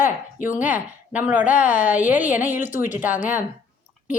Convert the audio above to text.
இவங்க நம்மளோட ஏலியனை இழுத்து விட்டுட்டாங்க.